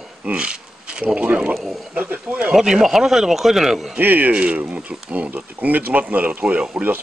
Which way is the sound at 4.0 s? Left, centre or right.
Right.